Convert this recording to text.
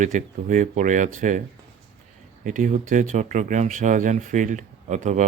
পরিত্যক্ত হয়ে পড়ে আছে। এটি হচ্ছে চট্টগ্রাম শাহজাহান ফিল্ড অথবা।